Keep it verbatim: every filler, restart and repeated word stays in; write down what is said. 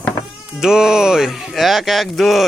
দুই এক এক দুই।